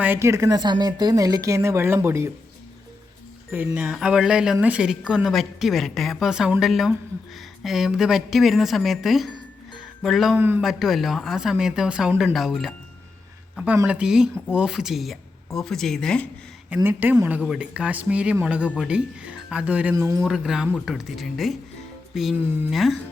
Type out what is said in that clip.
വഴറ്റിയെടുക്കുന്ന സമയത്ത് നെല്ലിക്കയിൽ നിന്ന് വെള്ളം പൊടിയും. പിന്നെ ആ വെള്ളമെല്ലാം ശരിക്കും ഒന്ന് വറ്റി വരട്ടെ. അപ്പോൾ സൗണ്ടെല്ലാം ഇത് വറ്റി വരുന്ന സമയത്ത് വെള്ളം വറ്റുമല്ലോ, ആ സമയത്ത് സൗണ്ട് ഉണ്ടാവില്ല. അപ്പോൾ നമ്മൾ തീ ഓഫ് ചെയ്യുക. ഓഫ് ചെയ്ത് എന്നിട്ട് മുളക് പൊടി, കാശ്മീരി മുളക് പൊടി അതൊരു 100 ഗ്രാം ഇട്ട് കൊടുത്തിട്ടുണ്ട്. പിന്നെ.